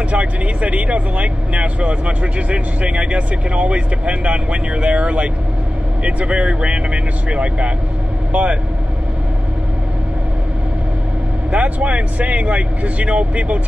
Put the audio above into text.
Talked and he said he doesn't like Nashville as much, which is interesting. I guess it can always depend on when you're there. Like, it's a very random industry like that. But that's why I'm saying, like, because, you know, people